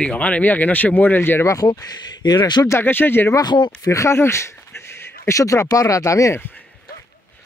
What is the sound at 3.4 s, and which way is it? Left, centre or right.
Speech, left.